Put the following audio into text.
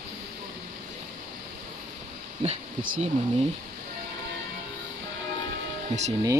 Nah, di sini nih. Di sini.